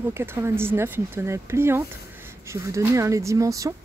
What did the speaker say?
99 €, une tonnelle pliante. Je vais vous donner les dimensions.